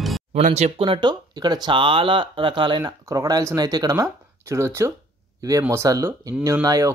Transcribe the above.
మనం చెప్పుకున్నట్టు ఇక్కడ చాలా రకాలైన క్రొకడైల్స్ని అయితే ఇక్కడ మనం చూడవచ్చు. ఇవే మొసళ్ళు ఎన్ని ఉన్నాయో.